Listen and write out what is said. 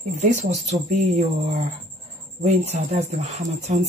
If this was to be your winter, that's the Harmattan.